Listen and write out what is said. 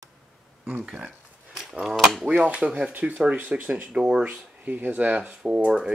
Okay. We also have two 36-inch doors. He has asked for a